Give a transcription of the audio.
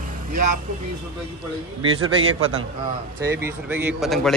ये आपको 20 रुपए की पड़ेगी। 20 रुपए की एक पतंग। हाँ। अच्छा, ये 20 रुपए की एक पतंग पड़ेगी।